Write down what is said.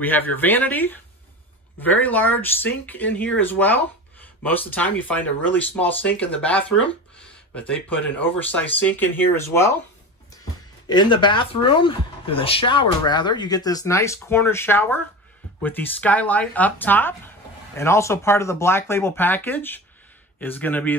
We have your vanity, very large sink in here as well. Most of the time you find a really small sink in the bathroom, but they put an oversized sink in here as well. In the bathroom, or the shower rather, you get this nice corner shower with the skylight up top, and also part of the Black Label package is going to be